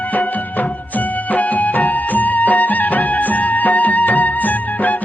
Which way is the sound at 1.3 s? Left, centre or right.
Left.